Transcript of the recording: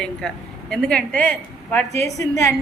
ఇంకా. ఎందుకంటే వాడు చేసింది.